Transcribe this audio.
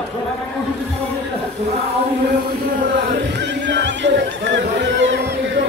We gaan al die heuveltjes over daar richting die laatste. Maar we zijn.